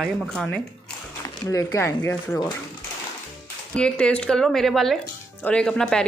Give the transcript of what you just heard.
ये मखाने लेके आएंगे ऐसे। और ये एक टेस्ट कर लो मेरे वाले और एक अपना पैरी।